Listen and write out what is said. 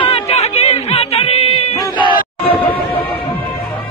Jahangir Hydari.